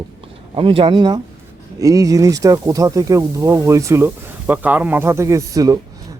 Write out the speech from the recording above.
আমি জানি না এই জিনিসটা কোথা থেকে উদ্ভব হয়েছিল বা কার মাথা থেকে এসেছিলো।